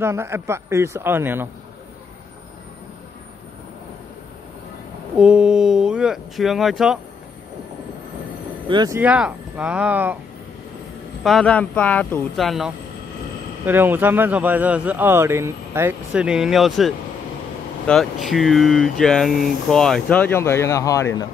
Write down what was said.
到那112年了。5月区间快车，5月4号，然后8站8堵站哦。6:53所拍摄的是4006次的区间快车，将北应该花莲了。